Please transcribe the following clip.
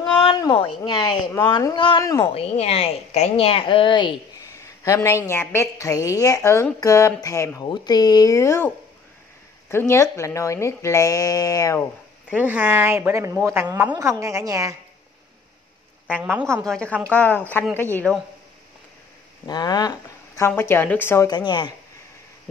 Ngon mỗi ngày, món ngon mỗi ngày cả nhà ơi. Hôm nay nhà bé Thủy ớn cơm thèm hủ tiếu. Thứ nhất là nồi nước lèo. Thứ hai, bữa đây mình mua tàn móng không nha cả nhà. Tàn móng không thôi chứ không có phanh cái gì luôn. Đó, không có chờ nước sôi cả nhà.